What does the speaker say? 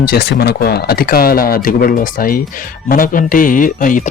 చేస్తే మనకు అధికాల దిగుబడులు వస్తాయి. మనకంటే ఇతర.